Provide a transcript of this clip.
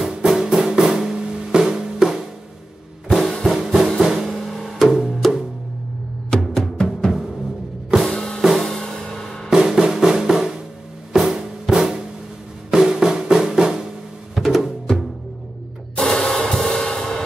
(no speech)